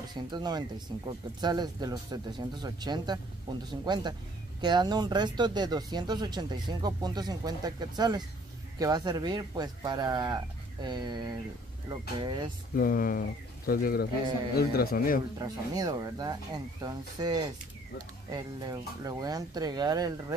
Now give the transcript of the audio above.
495 quetzales de los 780.50, quedando un resto de 285.50 quetzales que va a servir pues para lo que es la radiografía, el ultrasonido. Ultrasonido, ¿verdad? Entonces le voy a entregar el resto.